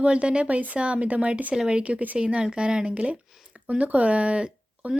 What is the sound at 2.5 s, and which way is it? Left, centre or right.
Speech, right.